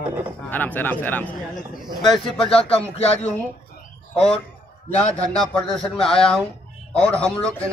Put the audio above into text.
आराम से, आराम से, आराम से। बैसी पंचायत का मुखिया जी हूँ और यहाँ धरना प्रदर्शन में आया हूँ और हम लोग।